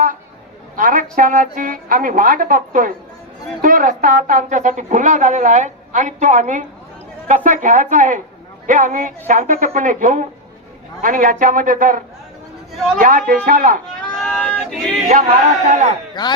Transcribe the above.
आरक्षणाची आम्ही वाट बघतोय, तो रस्ता आता आमच्यासाठी खुला झालेला आहे आणि तो आम्ही कसं घ्यायचा आहे हे आम्ही शांततेपणे घेऊ. आणि याच्यामध्ये जर या देशाला, या महाराष्ट्राला.